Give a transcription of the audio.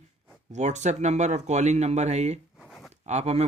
WhatsApp number और calling number है ये, आप हमें।